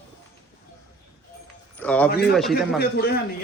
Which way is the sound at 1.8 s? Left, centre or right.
Centre.